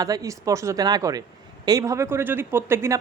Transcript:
যায়, স্পর্শ যাতে না করে। এইভাবে করে যদি প্রত্যেকদিন।